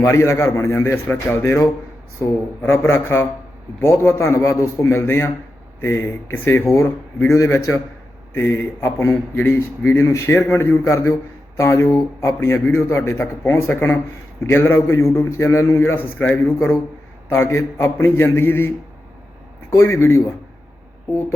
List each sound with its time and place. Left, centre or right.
0.0 s a man's voice: left
16.1 s speech: centre
16.6 s a man's voice: left
19.7 s a man's voice: left